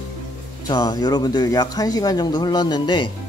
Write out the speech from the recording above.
자, 여러분들 약 1시간 정도 흘렀는데.